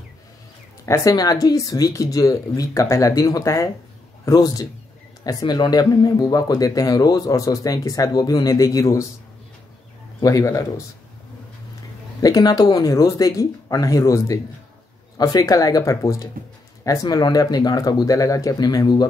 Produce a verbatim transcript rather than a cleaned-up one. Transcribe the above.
ऐसे में आज जो इस वीक जो वीक का पहला दिन होता है रोज़ डे, ऐसे में लौंडे अपने महबूबा को देते हैं रोज़ और सोचते हैं कि शायद वो भी उन्हें देगी रोज़, वही वाला रोज़। लेकिन ना तो वो उन्हें रोज़ देगी और ना ही रोज़ देगी। और फिर कल आएगा प्रपोज डे। ऐसे में लौंडे अपने गांड का गुदा लगा के अपने महबूबा।